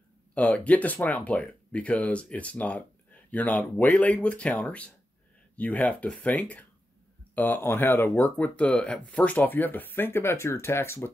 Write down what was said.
Get this one out and play it, because it's not, you're not waylaid with counters. You have to think on how to work with the, first off, you have to think about your attacks with